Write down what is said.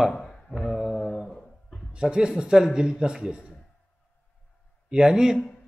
Соответственно, стали делить наследство. И они